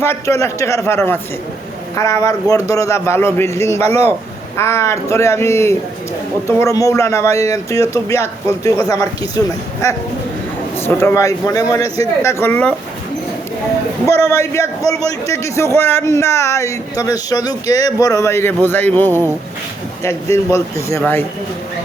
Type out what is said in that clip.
5-6 লাখ টাকার ফার্ম আছে, আর আমার গড় দরজা ভালো, বিল্ডিং ভালো, আর তোরে আমি অত বড় মৌলানা ভাই, তুই অত বিয়াক্কল, তুই কথা আমার কিছু নাই। হ্যাঁ, ছোট ভাই মনে মনে চিন্তা করলো, বড় ভাই বিয়াক্কল বলতে কিছু করার নাই, তবে সদুকে বড় ভাইরে বোঝাইব। একদিন বলতেছে, ভাই।